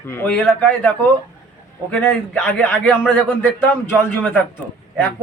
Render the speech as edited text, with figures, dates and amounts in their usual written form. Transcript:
ওই এলাকায় দেখো, ওখানে আগে আগে আমরা যখন দেখতাম জল জমে থাকতো, এখন।